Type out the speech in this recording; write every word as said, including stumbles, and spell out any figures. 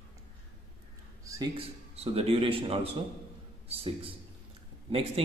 six. So the duration also six. Next thing.